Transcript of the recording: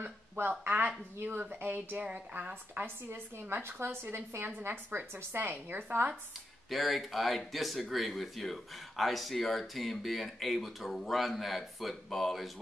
Well, at U of A Derek asked, I see this game much closer than fans and experts are saying. Your thoughts? Derek, I disagree with you. I see our team being able to run that football as